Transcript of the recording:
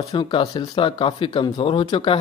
बारिशों का सिलसिला काफ़ी कमज़ोर हो चुका।